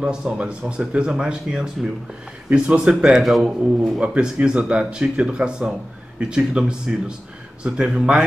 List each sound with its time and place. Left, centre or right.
0.0 s a man's voice: centre
4.0 s speech: right